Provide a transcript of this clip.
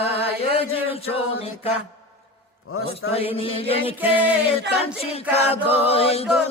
Є дівчонка, постой, миленький, танчика дойду.